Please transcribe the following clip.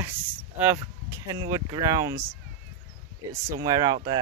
Of Kenwood Grounds. It's somewhere out there.